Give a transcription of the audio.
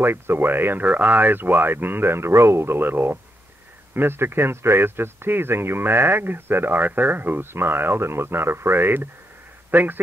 Plates away, and her eyes widened and rolled a little. "Mr. Kinstray is just teasing you, Mag," said Arthur, who smiled and was not afraid. "Thinks